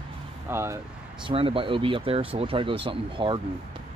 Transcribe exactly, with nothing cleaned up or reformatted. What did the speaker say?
Uh, surrounded by O B up there, so we'll try to go something hard and